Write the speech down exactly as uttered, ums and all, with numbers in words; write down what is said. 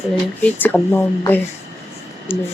원래 이렇게 일찍 안 나오는데 오늘.